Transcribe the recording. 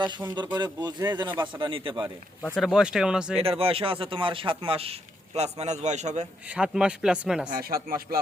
সুন্দর করে বুঝে যেন বাচ্চাটা নিতে পারে। বাচ্চাটার বয়সটা কেমন আছে? এটার বয়স আছে তোমার 7 মাস প্লাস মাইনাস বয়স হবে। 7 মাস প্লাস মাইনাস। হ্যাঁ, 7 মাস প্লাস।